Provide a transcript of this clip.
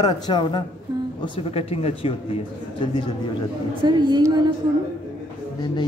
अच्छा हो ना, उससे फिर कटिंग अच्छी होती है, जल्दी जल्दी हो जाती है। सर यही वाला खोलूं? नहीं।